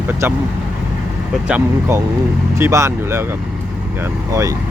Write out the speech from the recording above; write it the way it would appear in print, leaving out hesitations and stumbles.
ประจำของที่บ้านอยู่แล้วครับ งานอ้อย